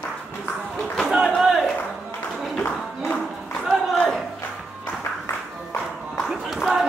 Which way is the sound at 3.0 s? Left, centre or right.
Left.